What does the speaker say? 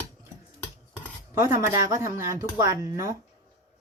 เพราะธรรมดาก็ทำงานทุกวันเนาะ